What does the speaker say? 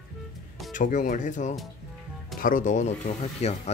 적용을 해서 바로 넣어 놓도록 할게요.